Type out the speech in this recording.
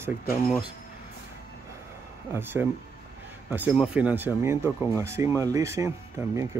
Aceptamos, hacemos financiamiento con Acima Leasing también, que